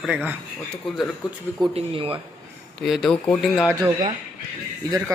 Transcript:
पड़ेगा, वो तो कुछ भी कोटिंग नहीं हुआ है। तो ये देखो कोटिंग आज होगा इधर का।